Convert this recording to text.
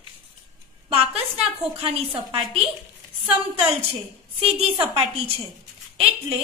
બાકસના ખોખાની સપાટી સમતલ છે, સીધી સપાટી છે, એટલે.